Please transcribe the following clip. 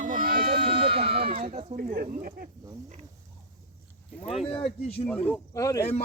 মানে কি শুনবি? এই।